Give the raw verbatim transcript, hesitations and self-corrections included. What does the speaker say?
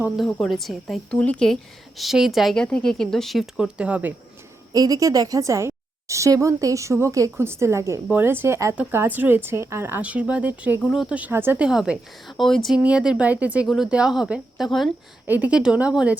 সন্দেহ করেছে, তাই তুলিকে সেই জায়গা থেকে কিন্তু শিফট করতে হবে। এইদিকে দেখা যায় সেবন্তী শুভকে খুঁজতে লাগে, বলে যে এত কাজ রয়েছে আর আশীর্বাদের ট্রেগুলোও তো সাজাতে হবে, ওই জিনিয়াদের বাড়িতে যেগুলো দেওয়া হবে। তখন এইদিকে ডোনা বলে।